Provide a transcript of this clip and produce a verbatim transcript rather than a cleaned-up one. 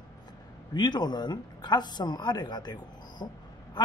위로는 가슴 아래가 되고.